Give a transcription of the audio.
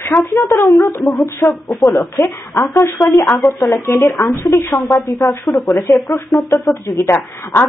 স্বাধীনতার অমৃত মহোৎসব উপলক্ষে আকাশবাণী আগরতলা কেন্দ্রের আঞ্চলিক সংবাদ বিভাগ শুরু করেছে প্রশ্নোত্তর প্রতিযোগিতা।